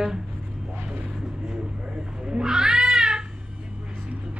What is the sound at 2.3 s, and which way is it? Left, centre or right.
Cat, right.